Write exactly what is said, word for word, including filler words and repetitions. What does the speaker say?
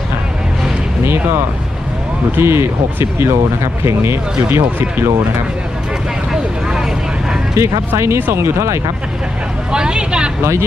อ่ะอันนี้ก็อยู่ที่ หกสิบ กิโลนะครับ เข่งนี้อยู่ที่ หกสิบ กิโลนะครับ พี่ครับไซส์นี้ส่งอยู่เท่าไหร่ครับ ร้อยยี่จ้ะ